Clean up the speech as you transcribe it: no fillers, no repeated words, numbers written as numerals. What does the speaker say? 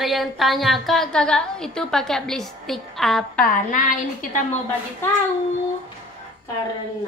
Yang tanya, "Kak, kakak itu pakai lipstick apa?" Nah, ini kita mau bagi tahu karena.